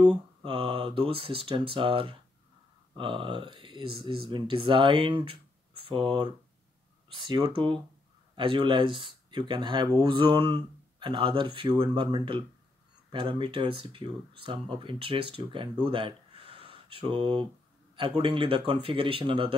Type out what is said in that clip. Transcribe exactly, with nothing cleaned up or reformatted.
Uh, those systems are uh, is, is been designed for C O two, as well as you can have ozone and other few environmental parameters. If you some of interest, you can do that. So accordingly, the configuration and other.